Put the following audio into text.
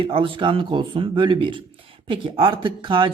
Alışkanlık olsun, bölü 1. Peki artık KC